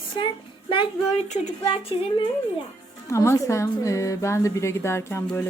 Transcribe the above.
Ben böyle çocuklar çizemiyorum ya. Ama sen ben de bire giderken böyle.